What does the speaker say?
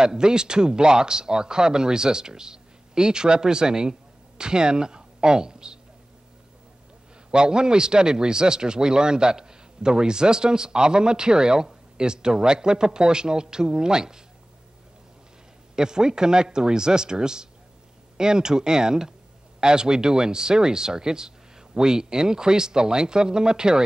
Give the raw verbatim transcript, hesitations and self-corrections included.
These two blocks are carbon resistors, each representing ten ohms. Well, when we studied resistors, we learned that the resistance of a material is directly proportional to length. If we connect the resistors end to end, as we do in series circuits, we increase the length of the material.